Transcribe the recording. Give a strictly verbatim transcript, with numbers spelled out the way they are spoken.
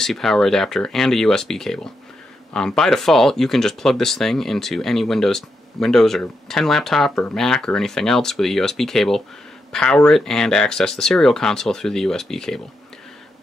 C power adapter, and a U S B cable. Um, by default, you can just plug this thing into any Windows, Windows or ten laptop or Mac or anything else with a U S B cable, power it, and access the serial console through the U S B cable.